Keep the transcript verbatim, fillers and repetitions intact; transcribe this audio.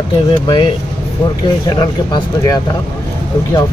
आते हुए मैं फोर के चैनल के पास में गया था, क्योंकि।